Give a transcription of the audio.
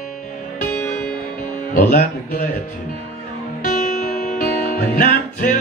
Well, I'd be glad to. And I tell.